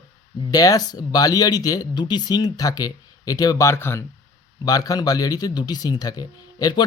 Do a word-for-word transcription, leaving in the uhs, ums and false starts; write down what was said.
Dash বালিয়াড়িতে দুটি শিং থাকে, এটি হবে বারখান। বারখান বালিয়াড়িতে দুটি শিং থাকে। এরপর।